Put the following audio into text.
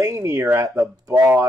Lanier at the bottom.